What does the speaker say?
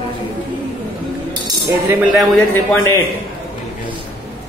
A3 मिल रहा है मुझे 3.8।